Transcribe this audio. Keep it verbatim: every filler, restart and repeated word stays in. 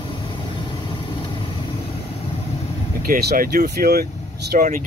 Okay, so I do feel it starting to